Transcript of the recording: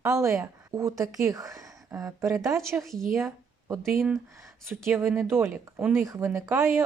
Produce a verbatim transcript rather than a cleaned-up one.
Але у таких передачах є один суттєвий недолік. У них виникає